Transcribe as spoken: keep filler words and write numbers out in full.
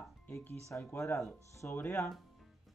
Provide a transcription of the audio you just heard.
X al cuadrado sobre A.